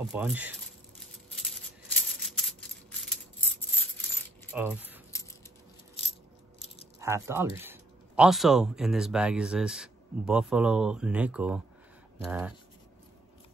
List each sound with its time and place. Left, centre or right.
0.1 s speech: centre
0.9 s a sound: centre
4.5 s keys jangling: centre
6.0 s coin: centre
7.0 s speech: centre